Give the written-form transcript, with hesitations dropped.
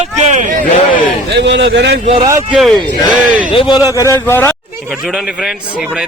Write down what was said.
జై బోలో గణేష్ మహారాజ్ కి జై బోలో గణేష్ మహారాజ్. ఇక్కడ చూడండి ఫ్రెండ్స్, ఇప్పుడైతే.